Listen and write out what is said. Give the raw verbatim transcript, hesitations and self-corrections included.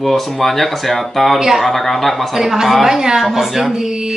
semuanya, kesehatan Ya. untuk anak-anak masa depan. Terima Kasih banyak, Mas Pokoknya. Vindi.